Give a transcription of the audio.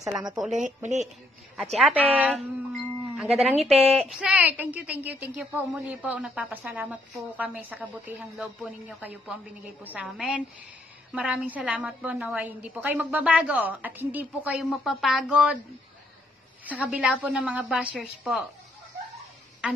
Salamat po uli, muli. At si ate, ang ganda ng ngiti. Sir, thank you, thank you, thank you po. Muli po, nagpapasalamat po kami sa kabutihang loob po ninyo. Kayo po ang binigay po sa amin. Maraming salamat po. Naway hindi po kayo magbabago at hindi po kayo mapapagod sa kabila po ng mga bashers po.